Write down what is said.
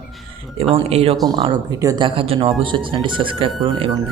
এবং এইরকম আরও ভিডিও দেখার জন্য অবশ্যই চ্যানেলটি সাবস্ক্রাইব করুন এবং।